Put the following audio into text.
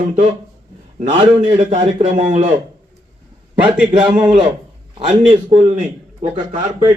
నాడు నేడు కార్యక్రమంలో ప్రతి గ్రామంలో అన్ని స్కూల్ని ఒక కార్పొరేట్.